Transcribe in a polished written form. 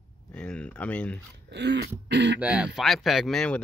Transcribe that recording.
And I mean, that 5-pack, man, with